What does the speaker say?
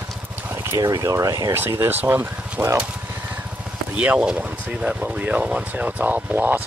Like here we go right here. See this one? Well, the yellow one. See that little yellow one? See how it's all blossom?